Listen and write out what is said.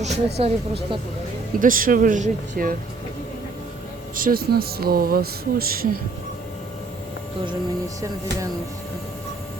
В Швейцарії просто дешеве життя. Чесне слово, суші. Тоже мені 7,90.